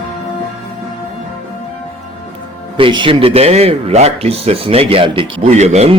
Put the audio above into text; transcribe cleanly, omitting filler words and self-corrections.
Ve şimdi de rock listesine geldik. Bu yılın